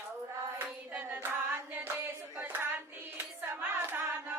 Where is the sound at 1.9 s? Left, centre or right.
Right.